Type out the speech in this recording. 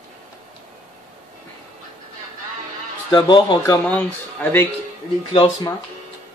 Tout d'abord, on commence avec les classements.